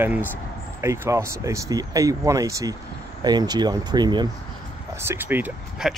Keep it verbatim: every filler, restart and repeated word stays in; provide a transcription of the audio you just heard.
Benz A-Class is the A one eighty A M G Line Premium, six-speed petrol.